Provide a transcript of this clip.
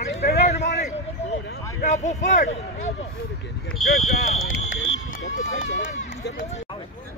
Stay there, Damani. Now pull forward. Good job.